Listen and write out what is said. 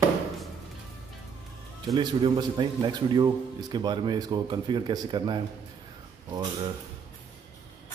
चलिए इस वीडियो में बस इतना ही। नेक्स्ट वीडियो इसके बारे में, इसको कॉन्फ़िगर कैसे करना है और।